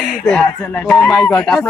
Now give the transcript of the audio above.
Oh my god.